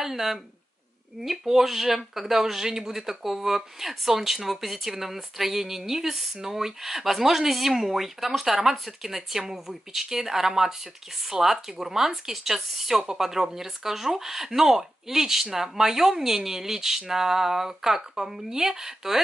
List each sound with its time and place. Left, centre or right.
0.0 s speech: centre